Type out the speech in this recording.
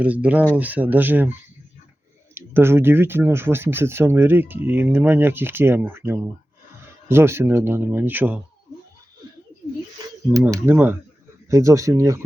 Розбиралося. Даже удивительно, що 87 рік і немає ніяких КМ в ньому. Зовсім ні одного немає, нічого. Нема, нема. Геть зовсім ніякого.